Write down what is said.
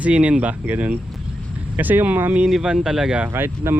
Sinin ba? Ganun. Kasi yung mga minivan talaga, kahit naman